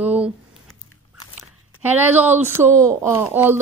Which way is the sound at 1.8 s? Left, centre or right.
Centre.